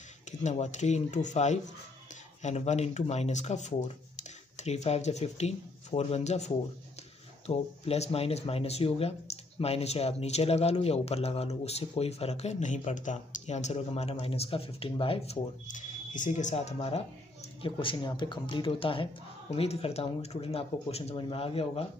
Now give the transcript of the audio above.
कितना हुआ 3 into 5 and 1 into minus का 4, 3 5 जा 15, 4 1 जा 4, तो plus minus minus ही हो गया। माइनस चाहे आप नीचे लगा लो या ऊपर लगा लो, उससे कोई फ़र्क नहीं पड़ता। ये आंसर होगा हमारा माइनस का 15/4। इसी के साथ हमारा ये क्वेश्चन यहाँ पे कंप्लीट होता है। उम्मीद करता हूँ स्टूडेंट आपको क्वेश्चन समझ में आ गया होगा।